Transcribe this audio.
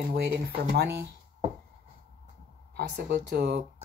Been waiting for money, possible to